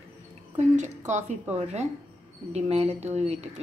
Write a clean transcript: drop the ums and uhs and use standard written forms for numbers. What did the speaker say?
கொஞ்சம் காஃபி பவுடரை இப்படி மேலே தூவி விட்டுக்கலாம்.